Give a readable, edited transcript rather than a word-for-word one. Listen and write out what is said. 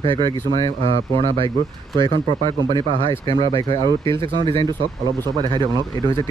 কৰে কিছুমানে পুৰণা বাইকবোৰ। তো এইখন প্ৰপাৰ কোম্পানীৰ পৰা অহা স্ক্ৰেম্বলাৰ বাইক হয়। আৰু টেইল ছেকশ্যনৰ ডিজাইনটো চাওক, অলপ ওচৰৰ পৰা দেখাই দিওঁ আপোনালোক। এইটো হৈছে।